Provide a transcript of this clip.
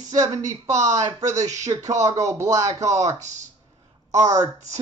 75 for the Chicago Blackhawks, Artemi.